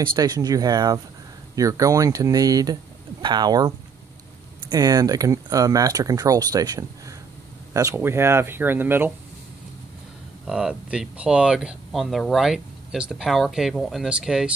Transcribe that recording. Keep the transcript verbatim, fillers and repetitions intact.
Stations you have, you're going to need power and a, con a master control station. That's what we have here in the middle. Uh, the plug on the right is the power cable in this case.